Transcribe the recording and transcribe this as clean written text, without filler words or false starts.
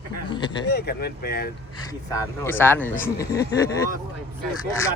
เอ้ยกันเป็นแปลอีสานเนาะ อีสานนี่ ซื้อผม